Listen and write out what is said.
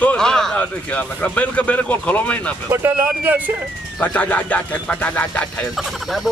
تو میرا خیال رکھنا، مل کے میرے کول کھلوویں ہی نہ پھر۔ پٹا لگ جاسے۔ پٹا لگ جاسے، پٹا لگ جاسے۔